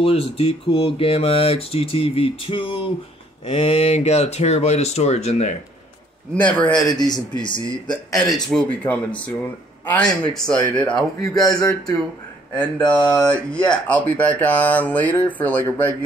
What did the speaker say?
Is a Deepcool Gamma X GTV2, and got a terabyte of storage in there. Never had a decent PC. The edits will be coming soon. I am excited. I hope you guys are too. And yeah, I'll be back on later for like a regular.